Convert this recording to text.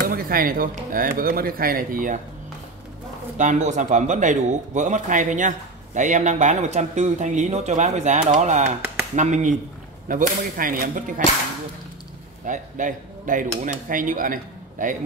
Mất cái khay này thôi. Đấy, vỡ mất cái khay này thì toàn bộ sản phẩm vẫn đầy đủ, vỡ mất khay thôi nhá. Đấy, em đang bán là 140, thanh lý nốt cho bác với giá đó là 50.000. Nó vỡ mất cái khay này em vứt cái khay này luôn. Đấy, đây, đầy đủ này, khay nhựa này. Đấy.